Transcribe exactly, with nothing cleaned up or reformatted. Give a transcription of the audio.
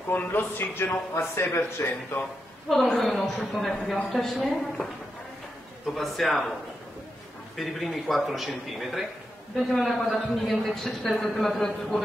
Con l'ossigeno al sei per cento. Wodą jononą szóstą, jak mówiłam wcześniej. Lo passiamo per i primi quattro centimetri. Będziemy nakładać mniej więcej trzy cztery centymetry od skóry.